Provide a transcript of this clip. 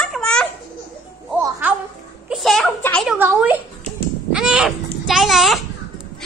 Các bạn. Ủa không, cái xe không chạy được rồi. Anh em, chạy lẹ.